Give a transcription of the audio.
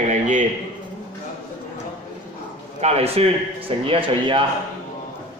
002，隔離酸乘以1除2啊。